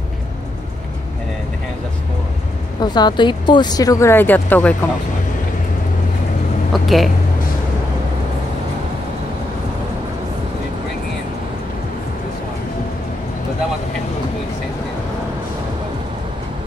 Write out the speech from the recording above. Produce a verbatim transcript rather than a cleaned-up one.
And then the hands are forward. そうさん、あと一歩後ろぐらいでやった方がいいかも。 OK。 So you bring in this one. But that one, the handle is doing the same thing.